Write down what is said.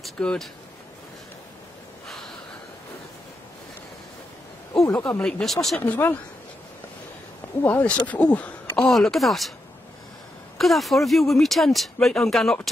It's good. Oh, look, I'm liking this one sitting as well. Oh, wow, this, oh, look at that. Look at that for a view with me tent. Right, I'm going up.